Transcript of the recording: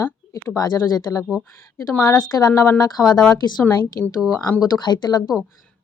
একটু বাজারও যেতে লাগবো। যেহেতু মার আজকে রান্না বান্না খাওয়া দাওয়া কিছু নাই, কিন্তু আমগো তো খাইতে লাগবো।